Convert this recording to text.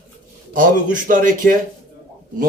Abi kuşlar eke.